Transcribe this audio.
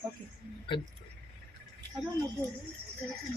Okay.